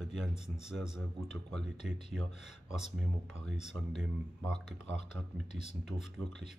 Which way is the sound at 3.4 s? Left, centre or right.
Centre.